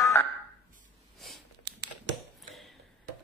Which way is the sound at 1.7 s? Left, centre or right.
Right.